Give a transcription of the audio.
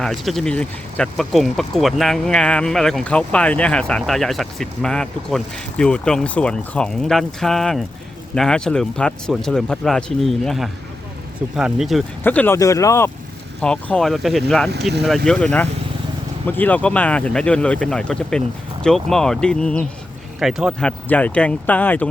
ก็จะมีจัดประกวดนางงามอะไรของเขาไปเนี่ยฮะศาลตายายศักดิ์สิทธิ์มากทุกคนอยู่ตรงส่วนของด้านข้างนะฮะเฉลิมพัฒน์ส่วนเฉลิมพัฒน์ราชินีเนี่ยฮะ สุพรรณนี่คือถ้าเกิดเราเดินรอบหอคอยเราจะเห็นร้านกินอะไรเยอะเลยนะ เมื่อกี้เราก็มาเห็นไหมเดินเลยไปหน่อยก็จะเป็นโจ๊กหม้อดิน ไก่ทอดหัดใหญ่แกงใต้ตรง